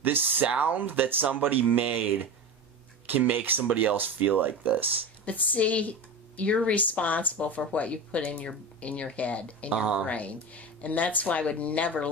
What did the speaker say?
This sound that somebody made can make somebody else feel like this. But see, you're responsible for what you put in your head, in your brain. And that's why I would never